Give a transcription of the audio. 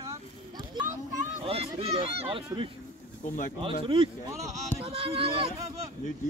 Alex, terug, hè. Alex, terug. Kom daar, kom daar. Alex, terug. Nu die.